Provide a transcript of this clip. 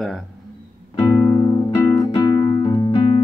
That.